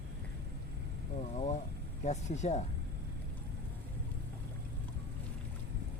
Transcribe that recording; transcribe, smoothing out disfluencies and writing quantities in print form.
Oh, awa gas shisha.